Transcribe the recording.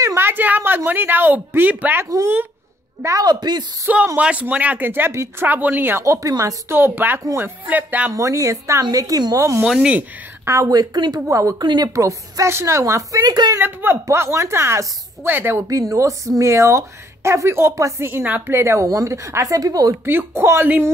Imagine how much money that will be back home. That would be so much money. I can just be traveling and open my store back home and flip that money and start making more money. I will clean people. I will clean it professional. When I finish cleaning the people, but one time, I swear there will be no smell. Every old person in our place that will want me to, I said people will be calling.